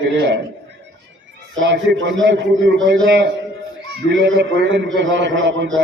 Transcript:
केलेला आहे. 650 कोटी रुपयाचा जिल्ह्याचा पर्यटन विकास आराखडा आपण तयार.